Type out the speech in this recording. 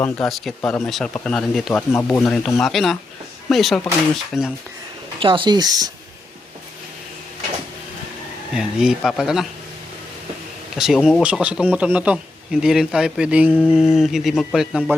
Gasket para maisalpak na natin dito at mabuo na rin itong makina. Maisalpak na yun sa kanyang chassis. Ayan, ipapalitan na. Kasi umuusok kasi itong motor na to. Hindi rin tayo pwedeng hindi magpalit ng